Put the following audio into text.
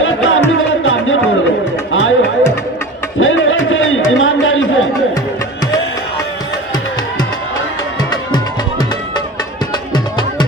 गलत काम नहीं, गलत काम नहीं, छोड़ दो। आयो सही होगा, सही ईमानदारी से।